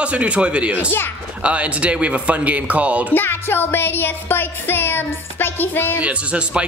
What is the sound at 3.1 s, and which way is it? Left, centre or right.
Music, left.